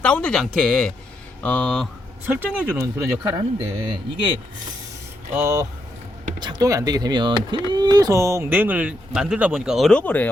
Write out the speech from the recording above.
다운되지 않게 설정해주는 그런 역할을 하는데, 이게 작동이 안 되게 되면 계속 냉을 만들다 보니까 얼어버려요.